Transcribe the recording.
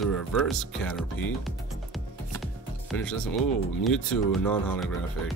The reverse Caterpie. Finish this one. Ooh, Mewtwo non-holographic.